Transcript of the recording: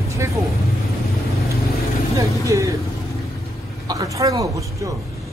채소. 그냥 이게 아까 촬영한 거 보셨죠?